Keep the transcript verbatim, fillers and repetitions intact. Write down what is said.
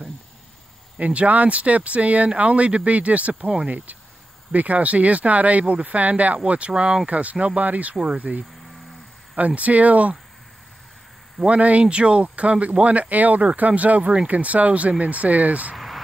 And John steps in only to be disappointed because he is not able to find out what's wrong, 'cause nobody's worthy, until one angel, come, one elder comes over and consoles him and says,